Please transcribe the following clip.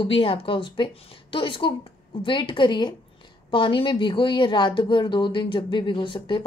भी है आपका उस पर, तो इसको वेट करिए, पानी में भिगोइए रात भर, 2 दिन जब भी भिगो सकते हैं।